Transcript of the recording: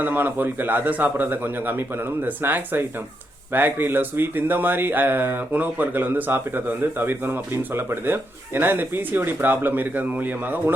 சம்பந்தமான பொருட்கள் அதை சாப்பிட்றத கொஞ்சம் கம்மி பண்ணணும். இந்த ஸ்நாக்ஸ் ஐட்டம், பேக்கரியில் ஸ்வீட் இந்த மாதிரி உணவுப் பொருட்கள் வந்து சாப்பிட்றதை வந்து தவிர்க்கணும் அப்படின்னு சொல்லப்படுது. ஏன்னா இந்த பிசிஓடி ப்ராப்ளம் இருக்கிறது மூலியமாக.